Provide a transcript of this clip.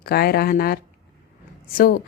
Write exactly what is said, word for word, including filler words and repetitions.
काय राहणार? सो.